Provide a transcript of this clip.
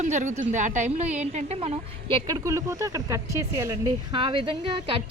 జరుగుతుంది. ఆ టైంలో ఏంటంటే మనం ఎక్కడ కుళ్ళిపోతే అక్కడ కట్ చేసేయాలండి. ఆ విధంగా కట్.